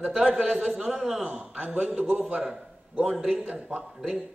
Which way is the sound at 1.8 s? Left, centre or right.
Centre.